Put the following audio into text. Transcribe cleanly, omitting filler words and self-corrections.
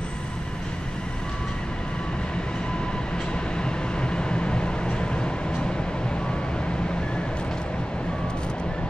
(no speech)